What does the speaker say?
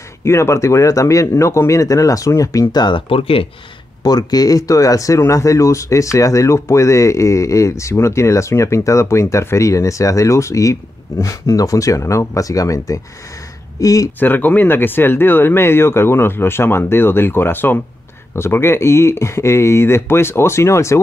Y una particularidad también, no conviene tener las uñas pintadas. ¿Por qué? Porque esto, al ser un haz de luz, ese haz de luz puede, si uno tiene las uñas pintadas, puede interferir en ese haz de luz y no funciona, ¿no? Básicamente. Y se recomienda que sea el dedo del medio, que algunos lo llaman dedo del corazón, no sé por qué, y después, o si no, el segundo.